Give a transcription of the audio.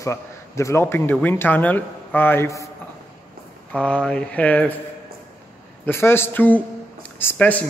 Developing the wind tunnel, I have the first two specimens.